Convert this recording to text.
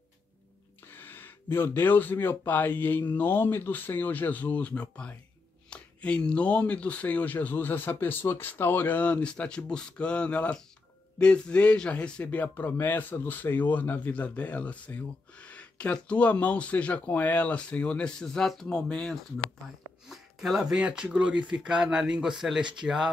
Meu Deus e meu Pai, em nome do Senhor Jesus, meu Pai, em nome do Senhor Jesus, essa pessoa que está orando, está te buscando, ela deseja receber a promessa do Senhor na vida dela, Senhor. Que a tua mão seja com ela, Senhor, nesse exato momento, meu Pai. Que ela venha te glorificar na língua celestial.